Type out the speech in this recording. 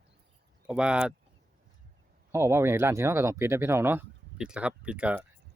เพราะว่า เขาออกมาเป็นร้านที่เนาะก็ต้องปิดนะพี่น้องเนาะปิดแล้วครับปิดก็